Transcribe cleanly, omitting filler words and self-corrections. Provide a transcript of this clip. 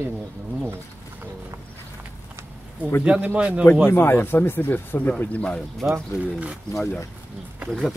Ну, я не маю на увазі вас. Піднімаємо, самі собі піднімаємо Да? настроєння. Ну а як? Як за.